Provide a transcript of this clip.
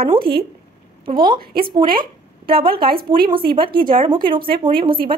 थी वो इस पूरे ट्रबल का, इस पूरी मुसीबत की जड़, मुख्य रूप से पूरी मुसीबत।